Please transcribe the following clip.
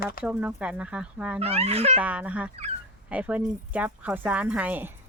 รับชมน้องกันนะคะ ว่าน้องมินตานะคะ ให้เพิ่นจับข้าวสารให้